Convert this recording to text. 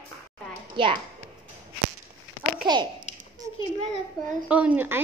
Yeah. Okay. Okay, brother first. Oh no, I.